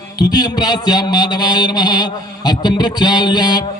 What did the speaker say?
తృతీయం ప్రాస్యాం మాధవాయ నమః. హస్తం ప్రక్షాళ్య.